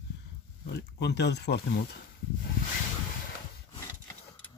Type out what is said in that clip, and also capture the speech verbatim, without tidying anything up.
Contează foarte mult.